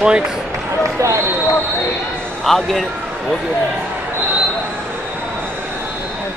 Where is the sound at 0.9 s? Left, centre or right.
Right.